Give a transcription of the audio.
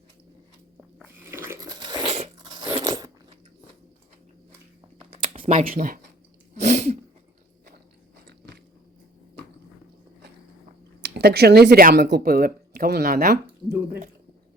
Смачно. Так що не зря ми купили кавуна, да? Добре.